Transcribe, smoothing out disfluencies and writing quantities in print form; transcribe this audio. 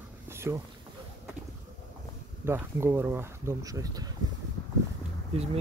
Все. Да, Говорова, дом 6.